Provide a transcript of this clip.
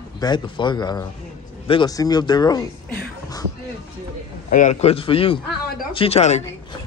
Bad the fuck out. They gonna see me up the road. I got a question for you. Uh-uh, don't She trying to.